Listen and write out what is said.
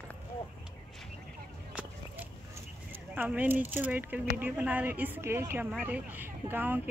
और मैं नीचे बैठकर वीडियो बना रही हूँ इसलिए कि हमारे गांव के।